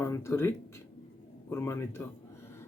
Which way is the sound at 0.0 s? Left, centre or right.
Centre.